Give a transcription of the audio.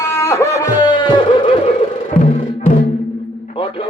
হবে। ওঠো।